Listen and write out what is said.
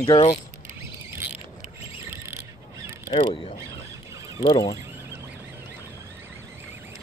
Girls. There we go. Little one.